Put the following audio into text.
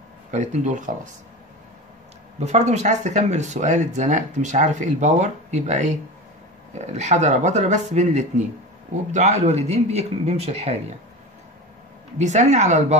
فالاتنين دول خلاص. بفرض مش عايز تكمل السؤال، اتزنقت مش عارف إيه ال power، يبقى إيه؟ الحضرة بدرة بس بين الاتنين، وبدعاء الوالدين بيمشي الحال يعني. بيسألني على ال power.